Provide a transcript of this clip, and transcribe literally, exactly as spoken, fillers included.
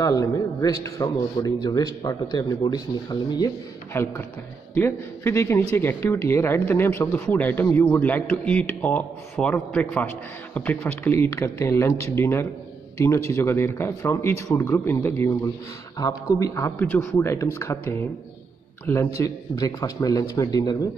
निकालने में, waste from our body, जो वेस्ट पार्ट होते हैं अपनी बॉडी से निकालने में ये हेल्प करता है। क्लियर। फिर देखिए नीचे एक एक्टिविटी है, write the names of the food item you would like to eat और फॉर ब्रेकफास्ट। अब ब्रेकफास्ट के लिए ईट करते हैं, लंच, डिनर, तीनों चीज़ों का दे रखा है। From each food group in the given bowl. आपको भी, आप भी जो फूड आइटम्स खाते हैं लंच, ब्रेकफास्ट में, लंच में, डिनर में।